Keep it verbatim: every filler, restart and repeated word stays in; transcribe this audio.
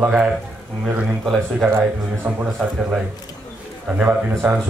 लगायत मेरो निम्तोलाई स्वीकारेर आइदिनु हुने सम्पूर्ण साथीहरूलाई धन्यवाद दिन चाहन्छु।